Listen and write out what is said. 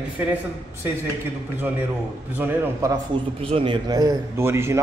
A diferença, vocês verem aqui do prisioneiro, prisioneiro não, parafuso do prisioneiro, né? É. Do original.